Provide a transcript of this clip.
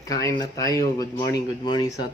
Kain na tayo. Good morning, good morning sa